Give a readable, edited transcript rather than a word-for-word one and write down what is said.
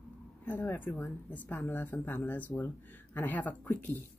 Hello everyone, it's Pamela from Pamela's World, and I have a quickie.